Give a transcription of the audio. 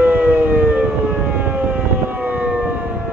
(no speech)